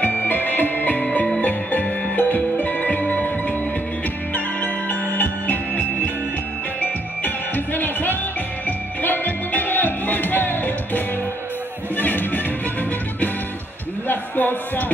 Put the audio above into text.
Si se la saben, canten conmigo, ¿cómo dice? Las cosas.